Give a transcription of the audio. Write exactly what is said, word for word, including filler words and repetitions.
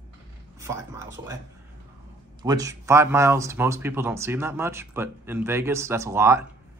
Five miles away. Which five miles to most people don't seem that much, but in Vegas, that's a lot.